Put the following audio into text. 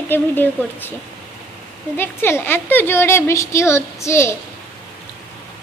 থেকে ভিডিও করছি। দেখছেন এত জোরে বৃষ্টি হচ্ছে।